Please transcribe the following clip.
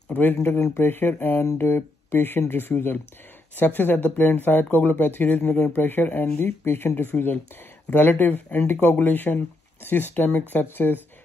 Raised intracranial pressure and patient refusal. Sepsis at the planned site, coagulopathy, raised intracranial pressure and the patient refusal. Relative anticoagulation, systemic sepsis,